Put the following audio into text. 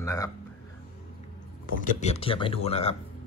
นะครับ ผมจะเปรียบเทียบให้ดูนะครับ